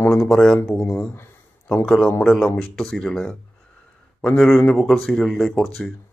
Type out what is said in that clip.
നമ്മളിന്ന് പറയാൻ പോകുന്നത് നമുക്കെല്ലാം നമ്മുടെ എല്ലാം ഇഷ്ട സീരിയലായ മഞ്ഞിൽ വിരിഞ്ഞ പൂക്കൾ സീരിയലിലെ കുറച്ച്.